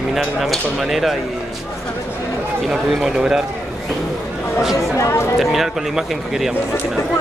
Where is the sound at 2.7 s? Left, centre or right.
Centre.